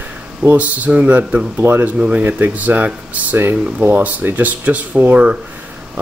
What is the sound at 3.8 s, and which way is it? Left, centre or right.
Speech, right.